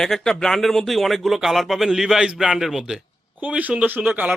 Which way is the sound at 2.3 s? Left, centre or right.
Right.